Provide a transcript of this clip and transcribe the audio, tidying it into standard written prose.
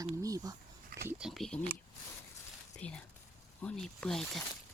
มีบ่ พี้ ทางพี้ก็มีอยู่ พี้นะ โอ้ นี่เปื่อยจ้ะ